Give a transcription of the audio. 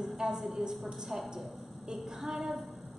As it is protective. It kind of